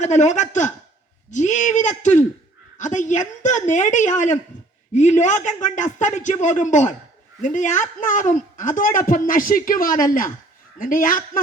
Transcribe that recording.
ലോകത്ത് ജീവിതത്തിൽ അത് എന്ത് നേടിയാലും ഈ ലോകം കൊണ്ട് അസ്തമിച്ചു പോകുമ്പോൾ നിന്റെ ആത്മാവും അതോടൊപ്പം നശിക്കുവാനല്ല, നിന്റെ ആത്മാ.